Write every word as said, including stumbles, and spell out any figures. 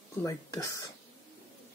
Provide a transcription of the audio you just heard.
like this.